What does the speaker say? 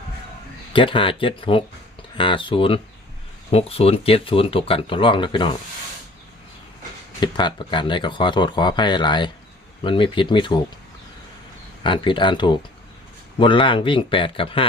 75 76 50 60 70 ตัวกันตัวร่องนะพี่น้อง ผิดพลาดประการใดก็ขอโทษขออภัยหลาย มันไม่ผิดไม่ถูก อ่านผิดอ่านถูก บนล่างวิ่ง 8 กับ